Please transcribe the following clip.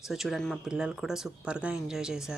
So చూడండి, మా పిల్లలు కూడా సూపర్గా ఎంజాయ్ చేశారు.